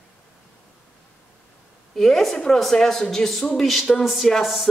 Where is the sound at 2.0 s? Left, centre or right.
Centre.